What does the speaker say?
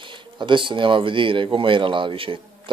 Adesso andiamo a vedere com'era la ricetta.